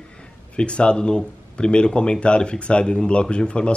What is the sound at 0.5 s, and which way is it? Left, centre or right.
Speech, centre.